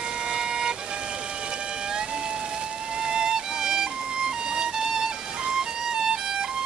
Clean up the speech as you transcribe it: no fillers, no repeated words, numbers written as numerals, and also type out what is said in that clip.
(no speech)